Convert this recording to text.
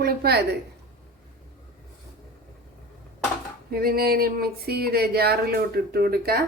പുളിപ്പായത്. ഇതിനെ ഇനി മിക്സിയുടെ ജാറിലോട്ട് ഇട്ട് കൊടുക്കാം.